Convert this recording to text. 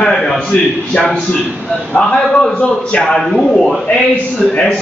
代表是相似。然后还有告诉你说，假如我 A 是 S。